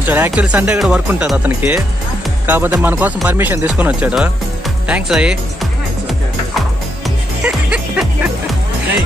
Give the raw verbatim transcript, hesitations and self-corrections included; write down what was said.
Actually Sunday కూడా work ఉంటుంది అతనికి, కాకపోతే మన కోసం పర్మిషన్ తీసుకొని వచ్చాడు. Thanks అయ్యి.